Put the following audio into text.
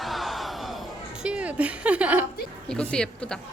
Cute. 이것도 예쁘다.